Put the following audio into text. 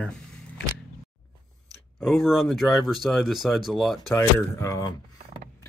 Over on the driver's side, this side's a lot tighter.